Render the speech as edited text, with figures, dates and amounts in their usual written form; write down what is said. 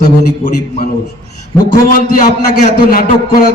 উনি গরিব মানুষ। মুখ্যমন্ত্রী আপনাকে এত নাটক করার।